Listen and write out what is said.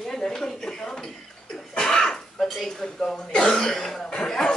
In, anybody can come. But they could go and they could.